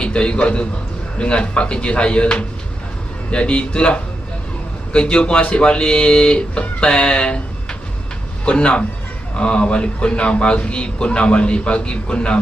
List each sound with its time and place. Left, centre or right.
0.0 s a man's voice: left
8.5 s a man's voice: left